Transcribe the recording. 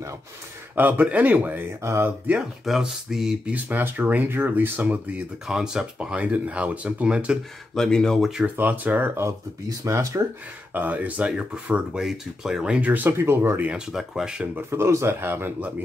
Now. But anyway, yeah, that's the Beastmaster Ranger, at least some of the concepts behind it and how it's implemented. Let me know what your thoughts are of the Beastmaster. Is that your preferred way to play a Ranger? Some people have already answered that question, but for those that haven't, let me